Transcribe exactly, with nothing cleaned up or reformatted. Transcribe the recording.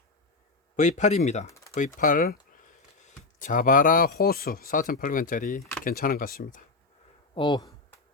브이팔입니다. 브이팔 자바라 호수 사천팔백 원짜리 괜찮은 것 같습니다. 오.